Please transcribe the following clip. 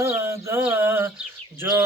Da.